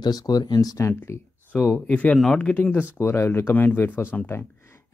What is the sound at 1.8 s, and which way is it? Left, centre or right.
Speech, left.